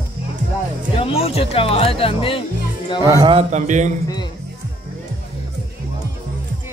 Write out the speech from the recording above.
Yo mucho trabajé también. Ajá, también. Sí.